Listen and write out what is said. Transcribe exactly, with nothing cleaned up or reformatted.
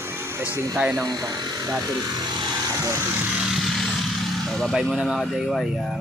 Testing tayo ng battery. So, bye-bye muna mga ka-D I Y. Uh,